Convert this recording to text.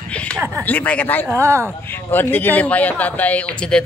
Lipay ka, tay? Oo. O, tigil lipay ang tatay, 83.